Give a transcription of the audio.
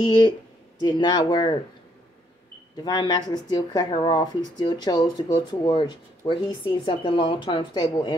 Did not work. Divine Masculine still cut her off. He still chose to go towards where he seen something long-term, stable, and